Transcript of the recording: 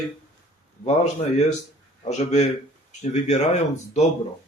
Ważne jest, ażeby właśnie wybierając dobro,